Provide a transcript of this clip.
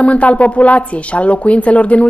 Al populației și al locuințelor din